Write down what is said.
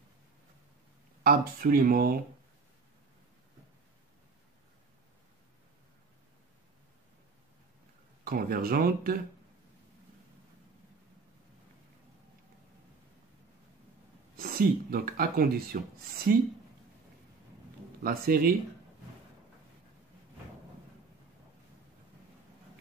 Absolument convergente si, donc à condition, si la série.